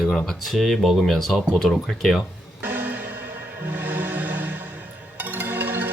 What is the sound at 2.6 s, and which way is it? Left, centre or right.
Music, right.